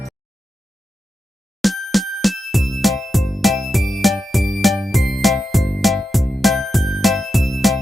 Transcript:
(no speech)